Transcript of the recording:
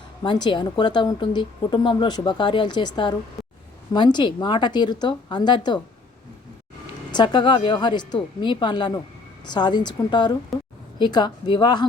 మంచి అనుకూలత ఉంటుంది. కుటుంబంలో శుభకార్యాలు చేస్తారు. మంచి మాట తీరుతో అందరితో చక్కగా వ్యవహరిస్తూ మీ పనులను సాధించుకుంటారు. ఇక వివాహం.